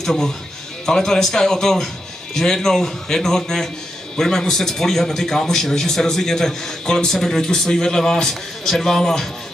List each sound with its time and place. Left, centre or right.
0.0 s a man's voice: centre